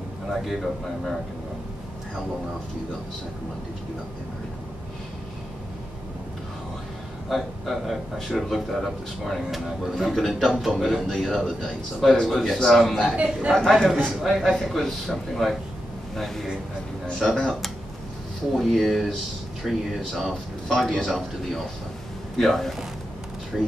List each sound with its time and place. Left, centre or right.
0.3 s a man's voice: centre
7.2 s a man's voice: centre
13.1 s a man's voice: right
13.9 s a man's voice: centre
17.1 s speech: centre
18.6 s a man's voice: centre